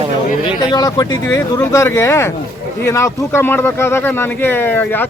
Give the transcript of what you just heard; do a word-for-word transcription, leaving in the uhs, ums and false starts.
ಮೆಕ್ಕೆಜೋಳ ಕೊಟ್ಟಿದ್ವಿ ದುರ್ಗದವ್ರಿಗೆ. ಈಗ ನಾವು ತೂಕ ಮಾಡ್ಬೇಕಾದಾಗ ನನಗೆ ಯಾಕೆ.